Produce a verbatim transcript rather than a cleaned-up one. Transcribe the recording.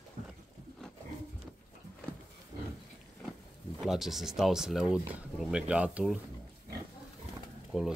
Îmi place să stau să le aud rumegatul. Acolo.